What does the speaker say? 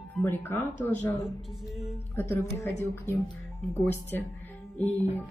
В моряка тоже, который приходил к ним в гости. И